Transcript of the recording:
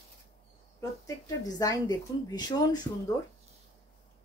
প্রত্যেকটা ডিজাইন দেখুন ভীষণ সুন্দর।